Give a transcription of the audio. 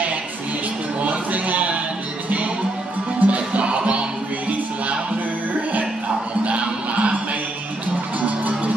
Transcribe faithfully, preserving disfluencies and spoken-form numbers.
Catfish, but one thing I did hate, that doggone greedy flounder had gobbled down my bait.